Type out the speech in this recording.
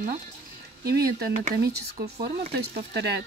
Имеют анатомическую форму, то есть повторяют.